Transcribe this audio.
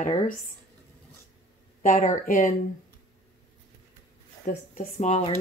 Letters that are in the smaller.